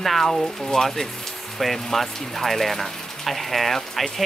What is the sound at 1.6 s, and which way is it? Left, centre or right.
Speech, centre.